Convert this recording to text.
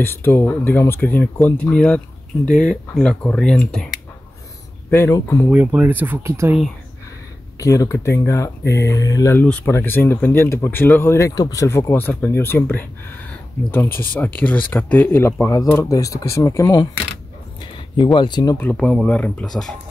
Esto digamos que tiene continuidad de la corriente, pero como voy a poner ese foquito ahí, quiero que tenga la luz para que sea independiente, porque si lo dejo directo, pues el foco va a estar prendido siempre. Entonces aquí rescaté el apagador de esto que se me quemó. Igual, si no, pues lo pueden volver a reemplazar.